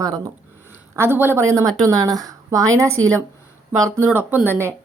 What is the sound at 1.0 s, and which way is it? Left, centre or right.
A woman's voice, right.